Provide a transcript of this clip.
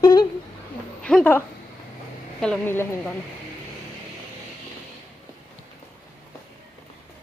Toh. Kalau milih ning kono.